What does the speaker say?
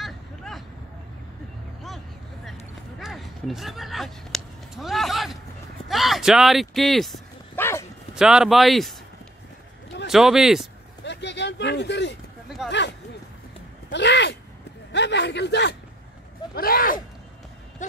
4-21, 4-22, 24।